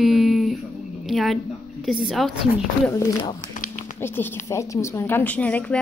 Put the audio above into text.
Ja, das ist auch ziemlich cool, aber die sind auch richtig gefährlich. Die muss man ganz schnell wegwerfen.